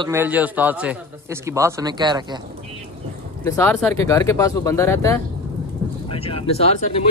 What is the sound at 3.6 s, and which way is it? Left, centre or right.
Speech, centre.